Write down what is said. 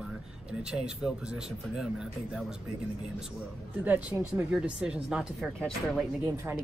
And it changed field position for them, and I think that was big in the game as well. Did that change some of your decisions not to fair catch there late in the game, trying to